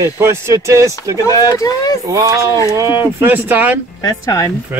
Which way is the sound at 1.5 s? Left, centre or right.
Centre.